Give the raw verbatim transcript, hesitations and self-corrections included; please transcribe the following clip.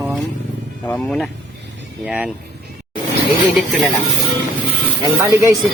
Tama muna. Yan. I-edit ko na lang. Yan, bali guys,